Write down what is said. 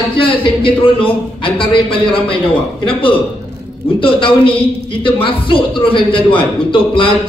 Pelajar SMK Tronoh antara yang paling ramai jawab. Kenapa? Untuk tahun ni kita masuk terus dalam jadual untuk pelajar.